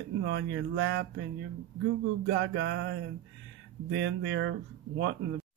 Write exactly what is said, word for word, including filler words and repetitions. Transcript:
On your lap and you're goo goo gaga, and then they're wanting to.